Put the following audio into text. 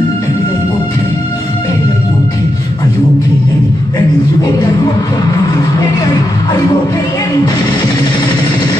Annie, are you okay? Annie, are you okay? Are you okay, Annie? Annie, are you okay? Annie, are you okay? Annie, are you okay, Annie?